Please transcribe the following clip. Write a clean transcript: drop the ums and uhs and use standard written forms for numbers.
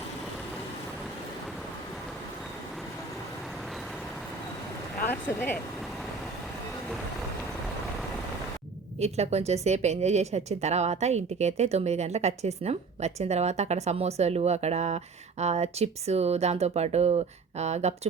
ఇట్లా కొంచెం సేపు ఎంజాయ్ చేసి వచ్చిన తర్వాత ఇంటికైతే 9 గంటలకు వచ్చేసినాం. వచ్చిన తర్వాత అక్కడ సమోసాలు, అక్కడ చిప్స్, దాంతోపాటు గప్చుప్.